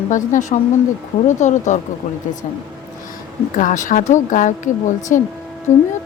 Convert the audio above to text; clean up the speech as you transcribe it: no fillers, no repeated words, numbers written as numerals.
বাজনা সম্বন্ধে ঘোরতর তর্ক করিতেছেন। সাধক গায়ককে বলছেন, তুমিও।